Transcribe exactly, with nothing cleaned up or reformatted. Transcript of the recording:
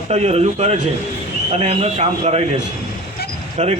વક્તવ્ય રજૂ કરે છે અને એમને કામ કરાવી લે છે. ખરેખર.